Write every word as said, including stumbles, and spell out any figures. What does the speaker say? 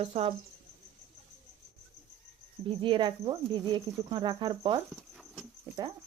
সব ভিজিয়ে রাখবো। ভিজিয়ে কিছুক্ষণ রাখার পর এটা।